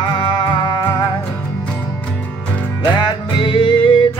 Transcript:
Let me